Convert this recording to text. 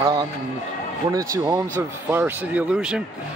One of the two homes of Fire City Illusion.